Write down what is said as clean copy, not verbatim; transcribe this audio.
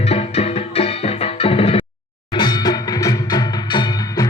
(no speech)